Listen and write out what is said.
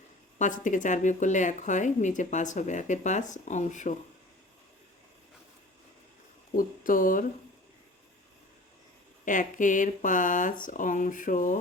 5 থেকে 4 বিয়োগ করলে 1 হয়, নিচে 5 হবে, 1-এর 5 অংশ। উত্তর 1-এর 5 অংশ।